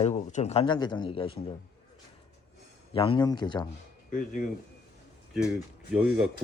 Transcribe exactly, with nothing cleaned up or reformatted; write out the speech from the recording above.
이거 저는 간장게장 얘기하신 줄 알고. 양념게장. 그게 지금 지금 여기가.